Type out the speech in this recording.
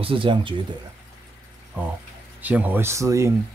我是这样觉得啦。哦，先予伊适应。